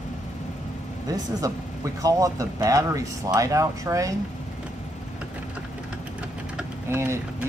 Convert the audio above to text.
This is we call it the battery slide out tray. And you